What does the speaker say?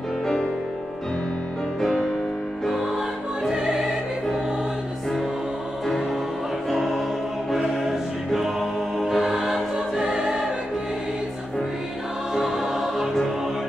One more day before the storm. I follow where she goes. At the barricades of freedom. I join.